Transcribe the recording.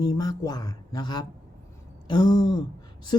นี้มากกว่านะครับ เออ